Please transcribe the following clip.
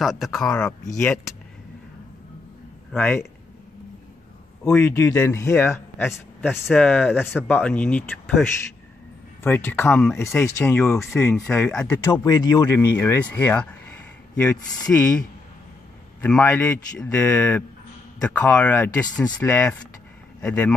Start the car up yet, right? All you do then here, that's a button you need to push for it to come. It says change oil soon. So at the top where the odometer is here, you'd see the mileage, the car distance left, the